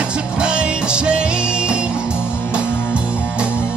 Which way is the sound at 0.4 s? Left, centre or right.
Centre.